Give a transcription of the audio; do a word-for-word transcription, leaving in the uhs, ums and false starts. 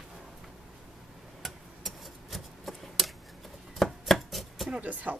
It'll just help.